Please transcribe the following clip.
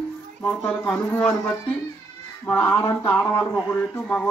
మన తాలూకు అనుభవాన్ని బట్టి మన ఆడంటే ఆడవాళ్ళకి ఒక రేటు, మగ.